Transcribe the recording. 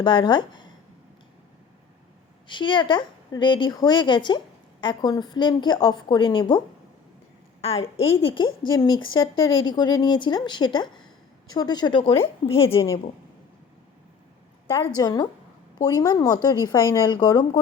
বার হয়। শিরাটা রেডি হয়ে গেছে, এখন ফ্লেমকে অফ করে নেব। আর এই দিকে যে মিক্সচারটা রেডি করে নিয়েছিলাম সেটা ছোট ছোট করে ভেজে নেব। তার জন্য পরিমাণ মতো রিফাইন অয়েল গরম করে।